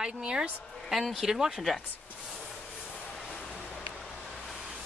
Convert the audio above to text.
Mirrors and heated washer jacks.